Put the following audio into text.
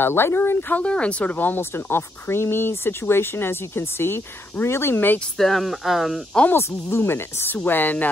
Lighter in color and sort of almost an off-creamy situation, as you can see, really makes them almost luminous when